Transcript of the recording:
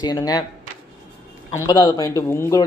செய்யணுங்க. 50வது பாயிண்ட்டு, உங்களோட.